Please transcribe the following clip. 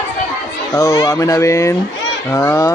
હો, આમીનાબેન, હા.